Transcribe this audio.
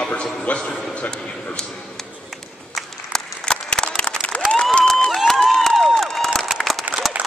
Roberts of Western Kentucky University.